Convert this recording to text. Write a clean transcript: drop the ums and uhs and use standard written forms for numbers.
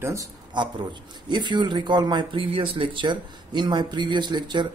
Newton's approach. If you will recall my previous lecture, in my previous lecture